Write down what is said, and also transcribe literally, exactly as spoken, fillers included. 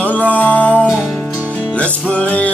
Along. Let's play.